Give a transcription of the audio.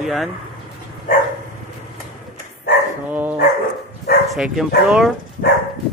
Yan. So, second floor.